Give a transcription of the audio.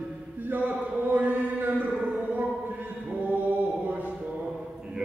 Ja toinen ruokki toista.